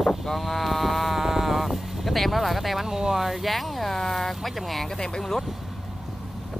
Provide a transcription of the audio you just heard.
Còn cái tem đó là cái tem anh mua dán mấy trăm ngàn, cái tem 70 lút.